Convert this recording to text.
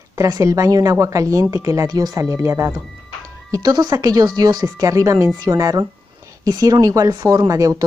tras el baño en agua caliente que la diosa le había dado. Y todos aquellos dioses que arriba mencionaron hicieron igual forma de